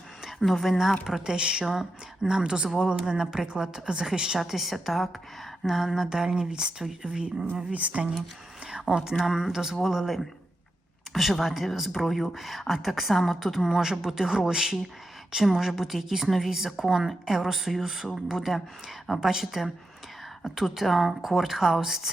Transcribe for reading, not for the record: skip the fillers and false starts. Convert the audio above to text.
Новина про те, що нам дозволили, наприклад, захищатися так на дальній відстані. От нам дозволили вживати зброю, а так само тут може бути гроші, чи може бути якийсь новий закон Євросоюзу буде. Бачите, тут courthouse.